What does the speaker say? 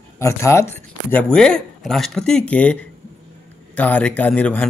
अर्थात जब वे राष्ट्रपति के कार्य का निर्वहन।